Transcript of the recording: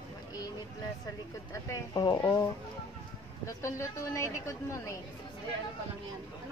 Mainit na sa likod, ate. Oo. Lutong-luto na yung likod mo, eh. Hindi, ano pa lang yan.